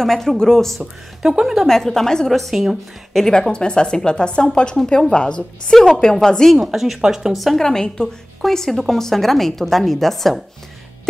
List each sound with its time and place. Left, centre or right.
0.0 s a woman's voice: centre
1.2 s a woman's voice: centre
1.7 s a woman's voice: centre
3.2 s a woman's voice: centre
6.6 s a woman's voice: centre
7.3 s a woman's voice: centre